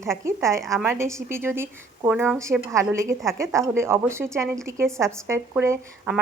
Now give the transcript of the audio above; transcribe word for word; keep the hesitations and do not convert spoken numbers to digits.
থাকি। তাই আমার রেসিপি যদি কোনো অংশে ভালো লেগে থাকে তাহলে অবশ্যই চ্যানেলটিকে সাবস্ক্রাইব করে আমার।